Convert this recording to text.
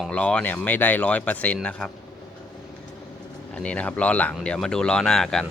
ของล้อเนี่ยไม่ได้100%นะครับ อันนี้นะครับล้อหลังเดี๋ยวมาดูล้อหน้ากัน